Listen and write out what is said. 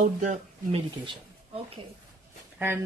The medication. Okay. And